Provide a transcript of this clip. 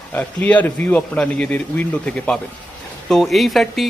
Clear view আপনারা নিজেদের window থেকে পাবেন। তো এই ফ্ল্যাটটি